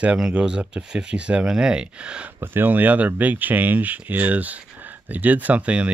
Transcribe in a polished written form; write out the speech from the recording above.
Goes up to 57A. But the only other big change is they did something in the